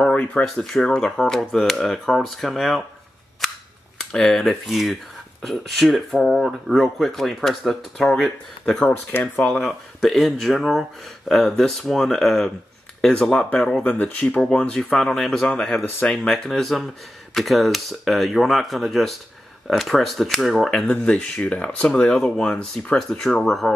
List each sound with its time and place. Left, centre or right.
0.0 s speech: centre
0.6 s speech: centre
4.0 s speech: centre
13.0 s speech: centre
13.8 s speech: left; by 20.9 s centre
20.9 s speech: centre